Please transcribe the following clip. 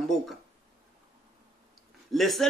Mboka. Le seul.